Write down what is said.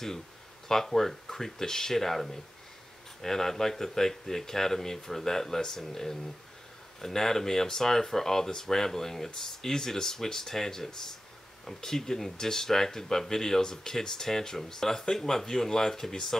2, Clockwork creeped the shit out of me. And I'd like to thank the Academy for that lesson in anatomy. I'm sorry for all this rambling. It's easy to switch tangents. I keep getting distracted by videos of kids' tantrums. But I think my view in life can be summed